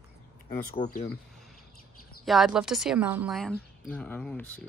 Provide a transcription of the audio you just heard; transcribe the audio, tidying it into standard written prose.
And a scorpion. Yeah, I'd love to see a mountain lion. No, I don't want to see.